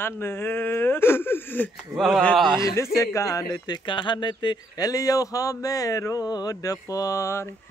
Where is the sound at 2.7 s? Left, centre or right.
Left.